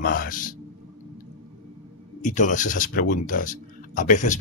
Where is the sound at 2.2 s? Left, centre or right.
Left.